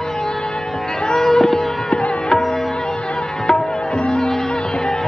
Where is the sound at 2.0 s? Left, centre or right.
Left.